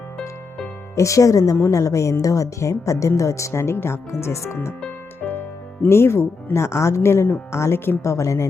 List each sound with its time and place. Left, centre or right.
0.9 s a woman's voice: left
5.9 s a woman's voice: left